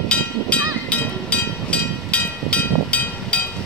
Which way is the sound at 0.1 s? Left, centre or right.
Left.